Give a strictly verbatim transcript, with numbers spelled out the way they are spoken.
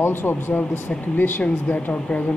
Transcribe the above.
Also observe the sacculations that are present.